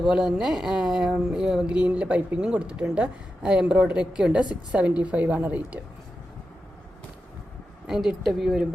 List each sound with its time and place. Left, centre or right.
0.0 s a woman's voice: centre; by 5.8 s right
7.9 s speech: centre